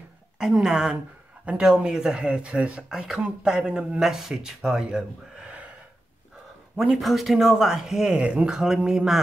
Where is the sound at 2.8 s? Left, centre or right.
Centre.